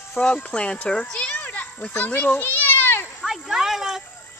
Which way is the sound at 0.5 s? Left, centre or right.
Left.